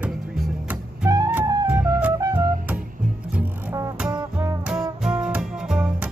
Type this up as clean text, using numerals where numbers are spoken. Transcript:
736.